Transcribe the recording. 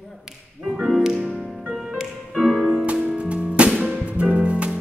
What happened? One.